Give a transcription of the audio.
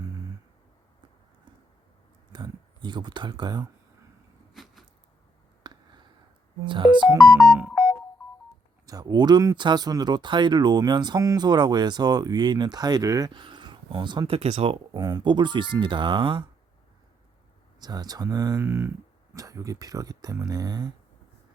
일단 이거부터 할까요? 자, 오름차순으로 타일을 놓으면 성소라고 해서 위에 있는 타일을 선택해서 뽑을 수 있습니다. 자, 저는 자, 요게 필요하기 때문에.